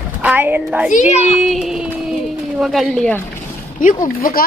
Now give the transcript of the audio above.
आए अल्लाह जी, पकड़ लिया। ये को।